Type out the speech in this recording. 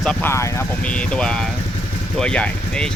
Supply นะผมมีตัวใหญ่นี่